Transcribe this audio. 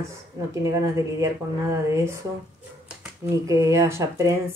No tiene ganas de lidiar con nada de eso, ni que haya prensa.